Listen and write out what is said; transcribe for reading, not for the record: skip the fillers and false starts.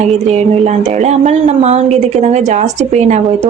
ಆಗಿದ್ರೆ ಏನೂ ಇಲ್ಲ ಅಂತ ಹೇಳಿ. ಆಮೇಲೆ ನಮ್ಮ ಮಾವನಿಗೆ ಇದಕ್ಕಿದಂಗೆ ಜಾಸ್ತಿ ಪೇನ್ ಆಗೋಯ್ತು.